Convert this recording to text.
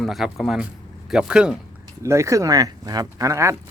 นะครับประมาณเกือบครึ่งเลยครึ่งมานะครับอานังอาร์ต